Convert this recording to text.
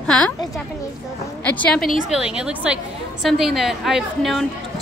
Huh? A Japanese building. A Japanese building. It looks like something that I've known.